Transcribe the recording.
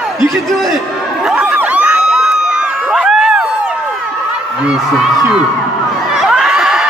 You can do it! You're so cute.